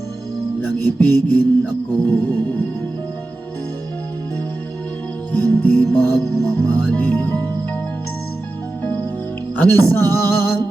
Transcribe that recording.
Nang ibigin ako, hindi magmamaliw ang isang.